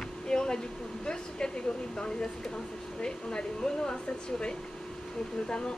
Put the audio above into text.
Et on a du coup deux sous-catégories dans les acides gras insaturés. On a les monoinsaturés, donc notamment